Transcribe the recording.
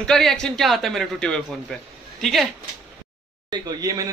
उनका रिएक्शन क्या आता है मेरे टूटे हुए फोन पे, ठीक है। देखो ये मैंने।